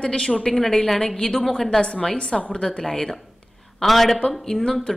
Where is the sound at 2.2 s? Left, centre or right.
Left.